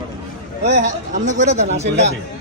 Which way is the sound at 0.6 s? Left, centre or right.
Right.